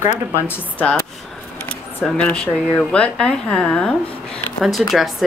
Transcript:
Grabbed a bunch of stuff, so I'm gonna show you what I have. A bunch of dresses.